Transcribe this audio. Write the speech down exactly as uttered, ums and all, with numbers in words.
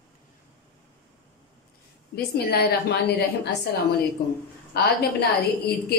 बिस्मिल्लाहिर्रहमानिर्रहीम, अस्सलाम वालेकुम। आज मैं बना रही हूँ ईद के।